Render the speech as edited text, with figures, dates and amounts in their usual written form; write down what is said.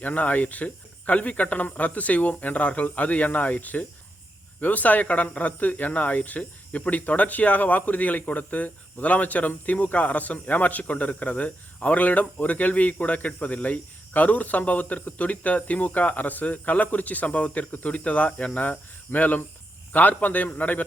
என்ன ஆயிற்று? கல்வி கட்டணம் ரத்து செய்வோம் என்றார்கள், அது என்ன ஆயிற்று? விவசாய கடன் ரத்து என்ன ஆயிற்று? இப்படி தொடர்ச்சியாக வாக்குறுதிகளை கொடுத்து முதலமைச்சரும் திமுக அரசும் ஏமாற்றிக் கொண்டிருக்கிறது. அவர்களிடம் ஒரு கேள்வியை கூட கேட்பதில்லை. கரூர் சம்பவத்திற்கு துடித்த திமுக அரசு கள்ளக்குறிச்சி சம்பவத்திற்கு துடித்ததா என்ன? மேலும் கார் பந்தயம் நடைபெற்ற.